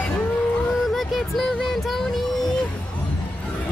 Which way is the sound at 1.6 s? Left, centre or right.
Centre.